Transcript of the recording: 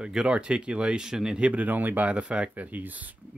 Good articulation, inhibited only by the fact that he's